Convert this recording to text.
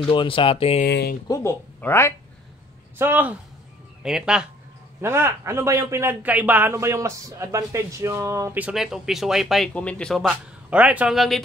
Doon sa ating kubo. Alright? So, mainit na. Na nga, ano ba yung pinagkaiba? Ano ba yung mas advantage, yung PisoNet o Piso Wi-Fi? Comment sa baba. Alright, so hanggang dito.